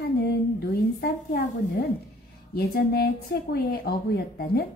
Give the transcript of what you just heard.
사는 노인 산티아고는 예전에 최고의 어부였다는.